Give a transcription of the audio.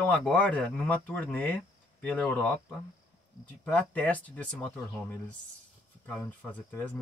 Então agora, numa turnê pela Europa, para teste desse motorhome, eles ficaram de fazer 3 mil.